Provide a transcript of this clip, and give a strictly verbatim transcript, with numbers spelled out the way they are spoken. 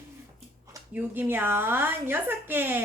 육이면 여섯 개.